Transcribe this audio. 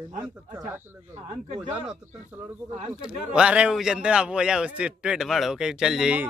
अच्छा, हमके डर। अरे वो जनता वो या उससे ट्वीट मड़ होके चल जाई।